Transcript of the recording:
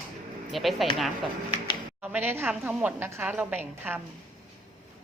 เดี๋ยวไปใส่น้ำก่อน เราไม่ได้ทำทั้งหมดนะคะ เราแบ่งทำ